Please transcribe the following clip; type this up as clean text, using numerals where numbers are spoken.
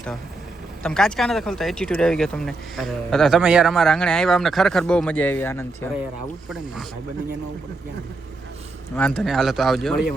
તો તમે કાચ કાના ખોલતા એટીટ્યુડ આવી ગયો તમને. અરે. તમે યાર અમારા આંગણે આવ્યા, અમને ખરેખર બહુ મજા આવી, આનંદ થયો. અરે યાર, આવવું જ પડે ને, ભાઈબંધ અહીંયા ન આવવું પડે ક્યાં? વાંધો નહીં, હાલો તો આવજો. મળીએ.